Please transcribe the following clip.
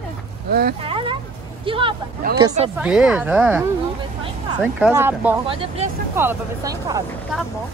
É. É, né? Que roupa? Não quer saber, já? Vamos ver só em casa. Só em casa, cara. Tá bom. Pode abrir a sacola pra ver só em casa. Tá bom.